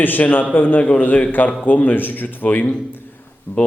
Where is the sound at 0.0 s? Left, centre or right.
Left.